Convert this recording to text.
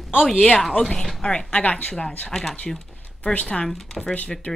Oh yeah, okay. Alright, I got you guys. I got you. First time, first victory.